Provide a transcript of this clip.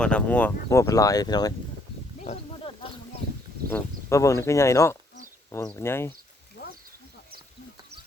ນຳງົວ ງົວເພິ່ນຫຼາຍພີ່ນ້ອງເອີຍ. ມາเบิ่งนี่คือใหญ่เนาะ มาเบิ่งเพิ่นใหญ่.